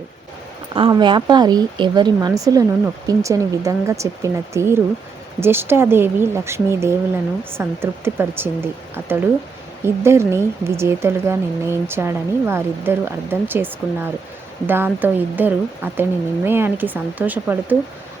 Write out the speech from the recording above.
ఆ వ్యాపారి ఎవరి మనసులను నొప్పించని విధంగా చెప్పిన తీరు జ్యేష్ఠాదేవి, లక్ష్మీదేవులను సంతృప్తి పరిచింది. అతడు ఇద్దర్నీ విజేతలుగా నిర్ణయించాడని వారిద్దరూ అర్థం చేసుకున్నారు. దాంతో ఇద్దరూ అతని నిర్ణయానికి సంతోషపడుతూ.